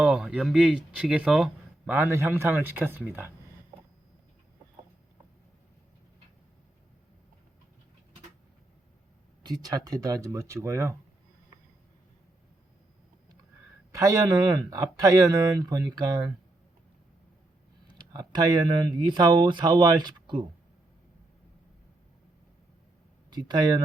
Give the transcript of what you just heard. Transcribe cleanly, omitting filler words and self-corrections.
연비 측에서 많은 향상을 시켰습니다. 뒷차태도 아주 멋지고요. 타이어는 앞 타이어는 보니까 앞 타이어는 245 45R19, 뒷 타이어는